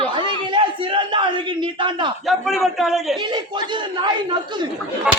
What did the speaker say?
அழகிலே சிறந்த அழகு நீ தாண்டா. எப்படிப்பட்ட அழகு? கிளி கொஞ்சுது, நாய் நக்குது.